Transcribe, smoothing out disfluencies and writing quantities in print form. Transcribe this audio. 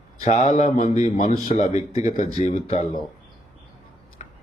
చాలామంది మనుషుల వ్యక్తిగత జీవితాల్లో.